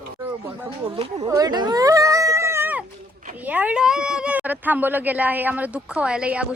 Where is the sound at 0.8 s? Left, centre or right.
Centre.